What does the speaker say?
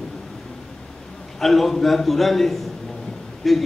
A los naturales de